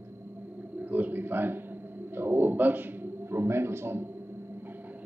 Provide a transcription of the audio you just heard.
Because we find the whole bunch from Mendelssohn.